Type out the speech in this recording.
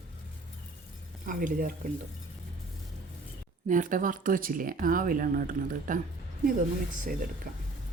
അവിൽ ചേർക്കുന്നുണ്ട്. നേരത്തെ വറുത്ത് വെച്ചില്ലേ, ആ അവിലാണ് ഇടുന്നത് കേട്ടോ. ഇനി ഇതൊന്ന് മിക്സ് ചെയ്തെടുക്കാം.